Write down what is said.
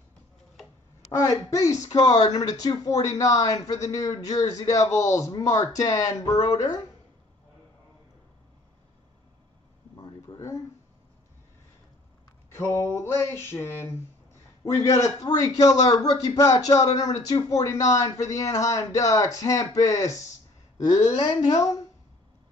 All right, base card number to 249 for the New Jersey Devils, Martin Brodeur. Marty Brodeur. Collation. We've got a three-color rookie patch auto number to 249 for the Anaheim Ducks, Hampus Lindholm.